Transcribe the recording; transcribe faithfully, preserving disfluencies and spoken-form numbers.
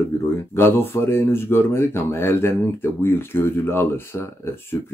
Bir oyun. God of War'ı henüz görmedik ama Elden Ring de bu yılki ödülü alırsa e, sürpriz.